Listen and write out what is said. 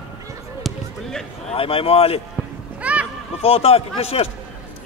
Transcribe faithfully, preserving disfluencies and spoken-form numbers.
Hai mai moale. Nu fă o tacă, greșești.